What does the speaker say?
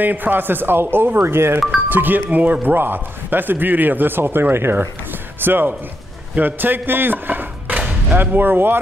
Same process all over again to get more broth. That's the beauty of this whole thing right here. So, I'm gonna take these, add more water.